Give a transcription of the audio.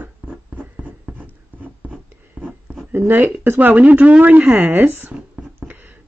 And note as well, when you're drawing hairs,